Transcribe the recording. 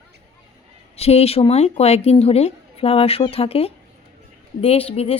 সেই সময় কয়েকদিন ধরে ফ্লাওয়ার শো থাকে। দেশ বিদেশ।